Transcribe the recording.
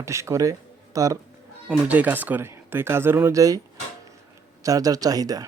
Artist করে তার অনুযায়ী কাজ করে। তো এই কাজের অনুযায়ী যার যার চাহিদা।